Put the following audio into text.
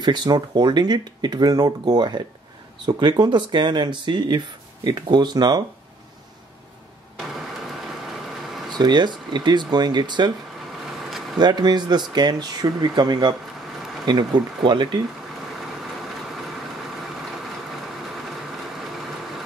If it's not holding it, it will not go ahead. So click on the scan and see if it goes now. So yes, it is going itself. That means the scan should be coming up in a good quality.